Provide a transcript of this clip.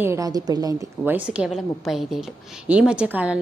ఏడాది పెళ్లైంది. వయసు కేవలం 35 ఏళ్లు. ఈ మధ్య కాలంలో.